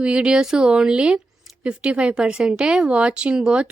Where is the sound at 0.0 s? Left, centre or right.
Centre.